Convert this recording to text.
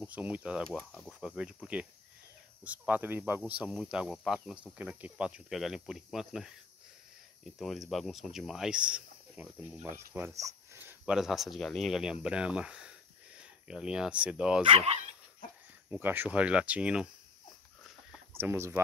Bagunçam muito a água. A água fica verde porque os patos, eles bagunçam muito a água. Pato, nós estamos querendo aqui pato junto com a galinha por enquanto, né? Então eles bagunçam demais. Olha, temos várias, várias raças de galinha, galinha brahma, galinha sedosa, um cachorro ali latino. Temos